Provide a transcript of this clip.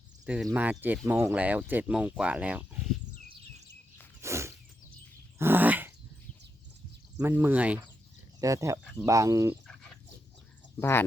ตื่นมา 7 โมงแล้ว 7 โมงกว่าแล้ว เฮ้ย มันเมื่อย แต่แถวบางบ้าน